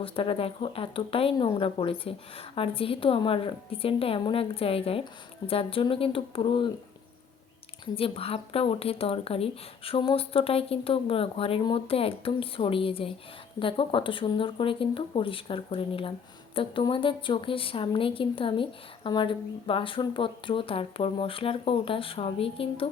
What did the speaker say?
অবস্থাটা দেখো, এতটাই নোংরা পড়েছে। আর যেহেতু আমার কিচেনটা এমন এক জায়গায়, যার জন্য কিন্তু পুরো যে ভাবটা ওঠে তরকারির সমস্তটাই কিন্তু ঘরের মধ্যে একদম ছড়িয়ে যায়। দেখো কত সুন্দর করে কিন্তু পরিষ্কার করে নিলাম। তো তোমাদের চোখের সামনেই কিন্তু আমি আমার বাসনপত্র, তারপর মশলার কৌটা সবই কিন্তু।